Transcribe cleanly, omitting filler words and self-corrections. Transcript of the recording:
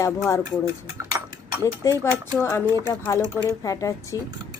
ব্যবহার করেছে। দেখতেই পাচ্ছ আমি এটা ভালো করে ফেটাচ্ছি।